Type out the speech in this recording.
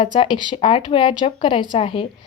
108 वेळा जप करायचा आहे.